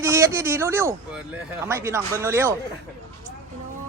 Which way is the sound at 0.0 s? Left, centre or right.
Centre.